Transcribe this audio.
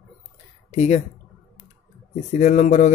ठीक है। ये सीरियल नंबर वगैरह।